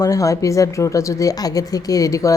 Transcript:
মনে হয় পিৎজার ডোটা যদি আগে থেকে রেডি করা।